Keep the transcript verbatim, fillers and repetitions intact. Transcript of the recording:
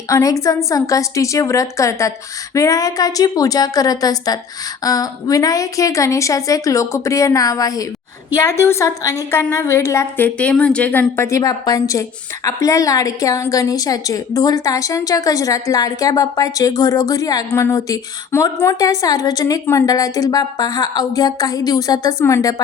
अनेक जण संकष्टीचे व्रत करतात, विनायकाची पूजा करत असतात. विनायक हे गणेशाचे एक लोकप्रिय नाव आहे. या दिवसात अनेकांना वेड लागते ते म्हणजे गणपती बाप्पांचे, आपल्या लाडक्या गणेशाचे. ढोल ताशांच्या गजरात लाडक्या बाप्पाचे घरोघरी आगमन होते. मोठमोठ्या सार्वजनिक मंडळातील बाप्पा हा अवघ्या काही दिवसातच मंडपात.